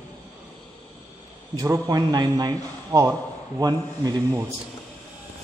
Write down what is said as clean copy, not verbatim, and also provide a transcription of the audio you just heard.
0.99 or 1 millimoles.